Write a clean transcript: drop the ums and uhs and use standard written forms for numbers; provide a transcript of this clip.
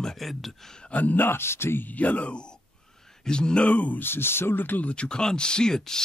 head a nasty yellow. His nose is so little that you can't see it.